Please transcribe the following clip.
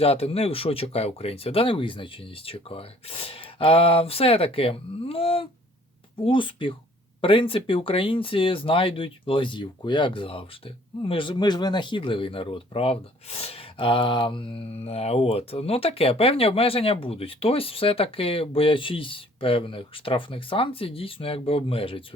Взяти, не що чекає українців, да невизначеність чекає. А все-таки, ну, успіх. В принципі, українці знайдуть лазівку, як завжди. Ми ж винахідливий народ, правда? От. Ну таке, певні обмеження будуть. Хтось все-таки, боячись певних штрафних санкцій, дійсно якби обмежить.